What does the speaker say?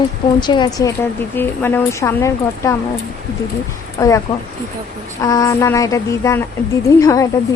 পৌঁছে গেছে। এটা দিদি, মানে ওই সামনের ঘরটা আমার দিদি। ওই দেখো, না না, এটা দিদা দিদি নয়, এটা।